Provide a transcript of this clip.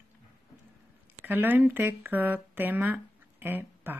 Kalojmë tek tema e parë.